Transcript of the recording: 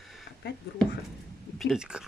Опять груша. Опять.